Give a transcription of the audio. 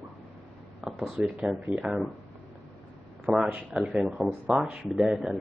التصوير كان في عام 12 2015، بداية.